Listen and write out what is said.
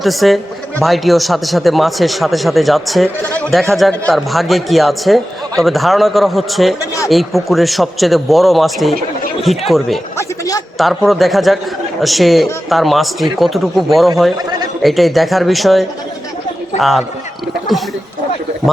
করতেছে, ভাইটিও সাথে সাথে মাছের সাথে সাথে যাচ্ছে। দেখা যাক তার ভাগে কি আছে। তবে ধারণা করা হচ্ছে এই পুকুরের সবচেয়ে বড় মাছটি হিট করবে। তারপরও দেখা যাক সে তার মাছটি কতটুকু বড় হয়, এটাই দেখার বিষয়। আর।